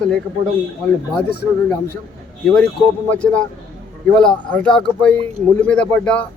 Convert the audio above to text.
లేకపోవడం వాళ్ళని బాధిస్తున్నటువంటి అంశం. ఎవరి కోపం వచ్చినా ఇవాళ అరటాకుపై ముళ్ళు మీద పడ్డా.